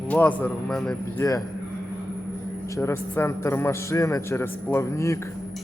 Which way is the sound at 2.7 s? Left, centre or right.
Centre.